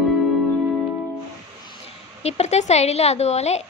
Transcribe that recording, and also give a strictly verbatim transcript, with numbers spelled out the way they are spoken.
ഇപ്പുറത്തെ സൈഡിലും അതുപോലെ.